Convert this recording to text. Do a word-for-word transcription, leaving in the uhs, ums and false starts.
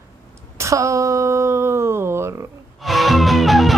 Tor.